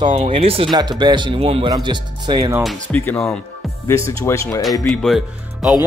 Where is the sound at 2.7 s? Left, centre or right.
Centre.